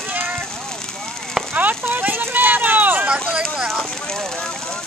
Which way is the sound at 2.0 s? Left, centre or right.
Right.